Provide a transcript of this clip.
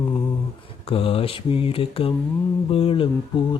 Kashmira Kambalam.